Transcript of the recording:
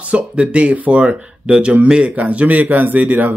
Up the day for the Jamaicans. Jamaicans, they did a